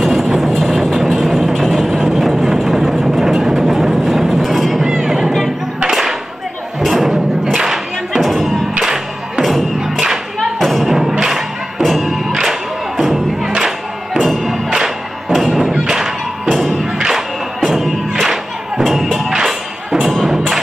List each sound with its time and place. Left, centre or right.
0.0 s music: centre
1.9 s vehicle: centre
4.8 s music: centre
6.8 s thump: centre
8.8 s music: centre
9.8 s thump: centre
10.6 s music: centre
14.2 s music: centre
14.7 s music: centre
15.3 s thump: centre
15.8 s music: centre